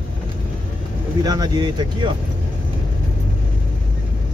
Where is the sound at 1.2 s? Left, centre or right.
Centre.